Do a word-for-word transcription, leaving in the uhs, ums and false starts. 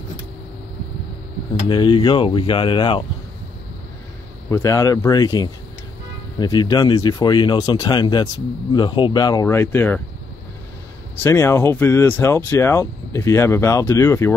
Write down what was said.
And there you go, we got it out without it breaking. And if you've done these before, you know sometimes that's the whole battle right there. So anyhow, hopefully this helps you out if you have a valve to do, if you work.